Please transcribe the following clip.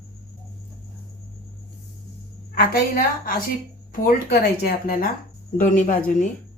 आता हिला अशी फोल्ड करायची आहे आपल्याला दोन्ही बाजूनी.